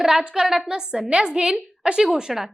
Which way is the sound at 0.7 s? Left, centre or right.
Right.